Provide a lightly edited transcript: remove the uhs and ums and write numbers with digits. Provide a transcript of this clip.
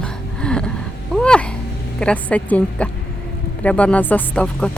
Ой, красотенька. Треба на заставку.